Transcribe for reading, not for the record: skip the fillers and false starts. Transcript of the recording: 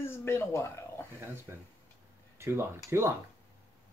Been a while. It has been. Too long. Too long.